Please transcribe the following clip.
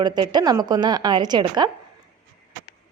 കൊടുത്തിട്ട് നമുക്കൊന്ന് അരച്ചെടുക്കാം.